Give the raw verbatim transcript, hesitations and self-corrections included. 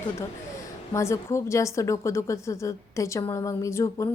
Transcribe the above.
होतं. माझं खूप जास्त डोकं दुखत होतं, त्याच्यामुळं मग मी झोपून.